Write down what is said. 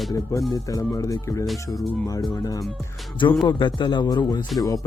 ಬನ್ನಿ, ತಡ ಮಾಡದೆ ವಿಡಿಯೋನ ಶುರು ಮಾಡೋಣ. ಜೇಕಬ್ ಬೆಥೆಲ್ ಅವರು ಒಂದ್ಸಲಿ.